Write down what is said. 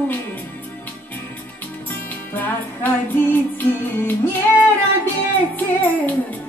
Подходите, не робейте.